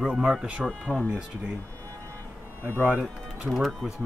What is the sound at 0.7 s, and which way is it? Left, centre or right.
Speech, centre.